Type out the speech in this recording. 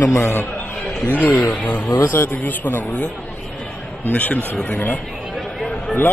நம்ம இது விவசாயத்துக்கு யூஸ் பண்ணக்கூடிய மிஷின்ஸ் பார்த்தீங்கன்னா எல்லா.